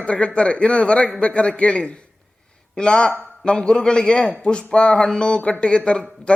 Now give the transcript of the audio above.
ಹೇಳ್ತಾರೆ, ಏನಾದ್ರು ವರ ಬೇಕಾದ್ರೆ ಕೇಳಿ. ಇಲ್ಲ, ನಮ್ಮ ಗುರುಗಳಿಗೆ ಪುಷ್ಪ, ಹಣ್ಣು, ಕಟ್ಟಿಗೆ.